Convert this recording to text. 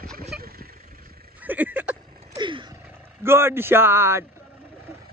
Good shot.